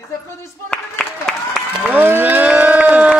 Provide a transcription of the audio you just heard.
Des applaudissements, le public. Ouais.